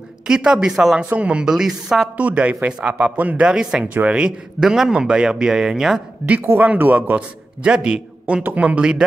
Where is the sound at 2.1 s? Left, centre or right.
Centre.